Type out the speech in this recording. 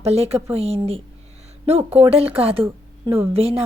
ఆపలేకపోయింది. నువ్వు కోడలు కాదు, నువ్వే నా.